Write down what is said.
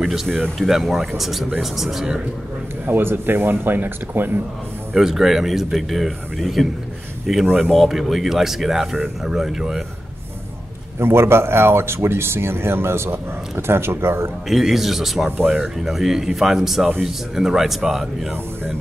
We just need to do that more on a consistent basis this year. How was it day one playing next to Quentin? It was great. I mean, he's a big dude. I mean, he can really maul people. He likes to get after it. I really enjoy it. And what about Alex? What do you see in him as a potential guard? He's just a smart player. You know, he finds himself, he's in the right spot, you know, and